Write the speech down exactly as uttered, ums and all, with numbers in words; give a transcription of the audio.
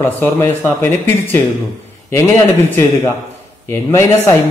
Plus or minus നാൽപ്പതിനെ പിരിച്ചെഴുതുന്നു. എങ്ങനെയാണ് പിരിച്ചെഴുതുക? N minus I.